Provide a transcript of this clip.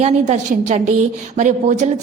దర్శించండి మరియు పూజలు.